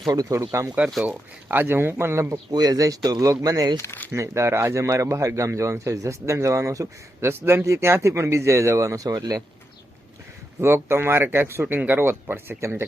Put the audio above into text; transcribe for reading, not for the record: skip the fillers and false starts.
થોડું થોડું કામ કરતો. આજે હું પણ લગભગ કોઈ જઈશ તો વ્લોગ બનાવીશ, નહીં તાર આજે મારે બહાર ગામ જવાનું છે, જસદણ જવાનો છું. જસદણથી ત્યાંથી પણ બીજે જવાનો છું, એટલે વ્લોગ તો મારે કંઈક શૂટિંગ કરવો જ પડશે, કેમ કે.